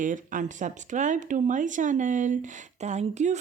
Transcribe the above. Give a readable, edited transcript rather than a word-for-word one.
And subscribe to my channel. Thank you.